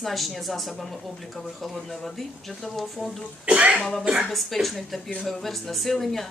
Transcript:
Оснащення засобами облікової холодної води житлового фонду малозабезпечених та пільгових верств населення.